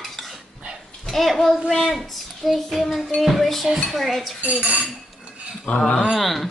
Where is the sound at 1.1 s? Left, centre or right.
Centre.